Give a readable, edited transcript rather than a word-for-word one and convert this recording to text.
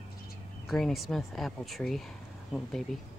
Granny Smith apple tree, little baby.